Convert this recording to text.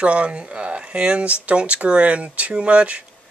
Strong hands, don't screw in too much.